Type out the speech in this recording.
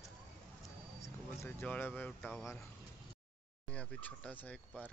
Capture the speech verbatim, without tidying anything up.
इसको बोलते हैं जलवायु टावर। यहाँ पे छोटा सा एक पार्क।